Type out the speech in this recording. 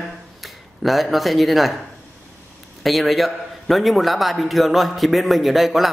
Đấy, nó sẽ như thế này. Anh em thấy chưa? Nó như một lá bài bình thường thôi. Thì bên mình ở đây có làm.